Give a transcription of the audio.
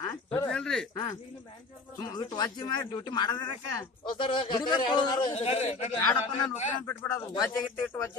ಅಲ್ರಿ. ಸುಮ್ ಇಟ್ಟು ವಜ್ಜಿ ಮಾಡಿ ಡ್ಯೂಟಿ ಮಾಡೋದ್ರಕ್ಕ ಬಿಡ್ಬೇಕು. ಬ್ಯಾಡಪ್ಪ, ನಾನು ನೌಕರಿ ಬಿಟ್ಬಿಡೋದು. ವಜ್ಜೆ ಇಟ್ಟು ವಜ್ಜೆ.